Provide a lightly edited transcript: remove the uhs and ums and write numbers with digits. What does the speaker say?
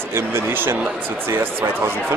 Im Venetian zu CES 2015.